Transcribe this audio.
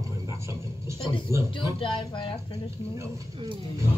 Back something. Just But this dude died right after this movie. No.